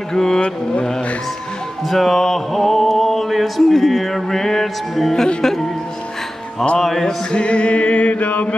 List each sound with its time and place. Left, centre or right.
0.1 s mantra: centre
1.9 s music: centre
6.8 s mantra: centre
7.2 s music: left